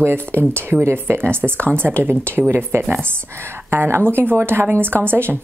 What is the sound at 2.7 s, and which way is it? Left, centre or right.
Speech, right.